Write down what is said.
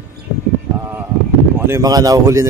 Kung ano yung mga nahuhuli.